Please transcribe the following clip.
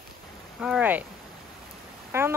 All right, found the